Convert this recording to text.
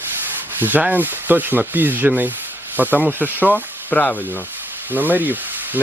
Giant точно пізжений, потому що що? Правильно, номерів.